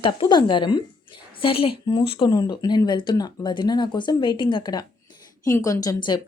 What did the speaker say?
తప్పు బంగారం. సర్లే మూసుకొని ఉండు, నేను వెళ్తున్నా. వదిన నా కోసం వెయిటింగ్ అక్కడ. ఇంకొంచెం సేపు.